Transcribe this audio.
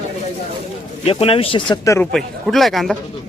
1970 रुपये. कुठला आहे कांदा?